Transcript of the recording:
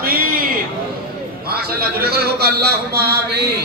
আমিন। মাশাআল্লাহ, জোরে করে হোক আল্লাহুম্মা আমিন।